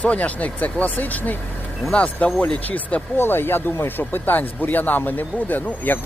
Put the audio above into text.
Соняшник — це класичний. У нас доволі чисте поле. Я думаю, що питань з бур'янами не буде. Ну, як